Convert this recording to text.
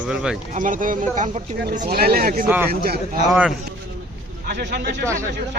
রুবেল ভাই। আমার তো কান পট্টি। আমার।